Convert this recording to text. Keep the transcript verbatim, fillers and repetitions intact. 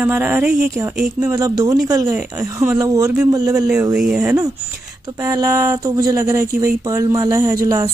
हमारा। अरे ये क्या, एक में मतलब दो निकल गए, मतलब और भी बल्ले बल्ले हो गई है, है ना। तो पहला तो मुझे लग रहा है कि वही पर्ल माला है जो लास्ट।